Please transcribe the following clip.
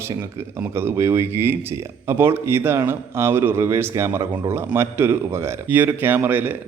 ആവശ്യങ്ങൾക്ക് നമുക്കത് ഉപയോഗിക്കുകയും ചെയ്യാം. അപ്പോൾ ഇതാണ് ആ ഒരു റിവേഴ്സ് ക്യാമറ കൊണ്ടുള്ള മറ്റൊരു ഉപകാരം. ഈ ഒരു ക്യാമറയിലെ